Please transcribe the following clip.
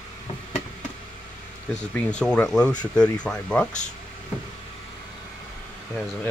This is being sold at Lowe's for 35 bucks. It has an